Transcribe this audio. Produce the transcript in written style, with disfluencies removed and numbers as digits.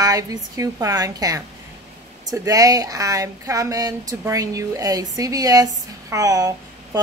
Ivee's Coupon Camp. Today I'm coming to bring you a CVS haul for